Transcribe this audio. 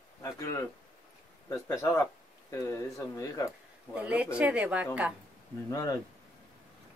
Aquí la pesada que hizo mi hija. De leche de vaca. Mi nuera.